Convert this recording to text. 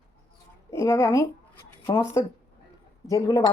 এইভাবে আমি সমস্ত জেলগুলো।